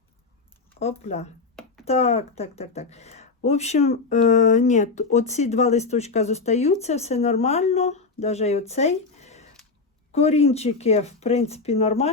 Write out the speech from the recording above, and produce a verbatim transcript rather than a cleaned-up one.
Опля. Так, так, так, так. В общем, е, ні, оці два листочка зостаються, все нормально, навіть і оцей. Корінчики, в принципі, нормально.